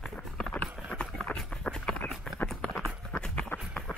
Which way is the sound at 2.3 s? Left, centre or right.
Centre.